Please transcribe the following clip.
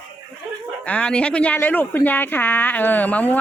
นี่ให้คุณยายเลยลูกคุณยายค่ะเออมะม่วง